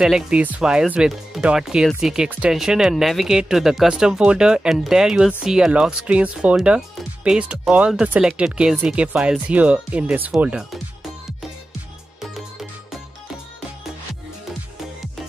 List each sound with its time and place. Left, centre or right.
0.0 s speech: centre
12.4 s music: centre